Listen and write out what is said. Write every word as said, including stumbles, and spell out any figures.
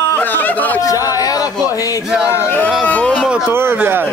Já era corrente. Travou o motor, viado.